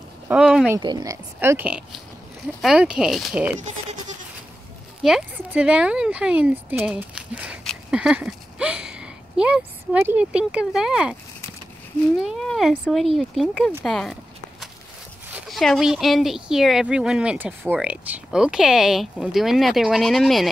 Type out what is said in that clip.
Oh my goodness. Okay. Okay, kids. Yes, it's a Valentine's Day. Yes, what do you think of that? Yes, what do you think of that? Shall we end it here? Everyone went to forage. Okay, we'll do another one in a minute.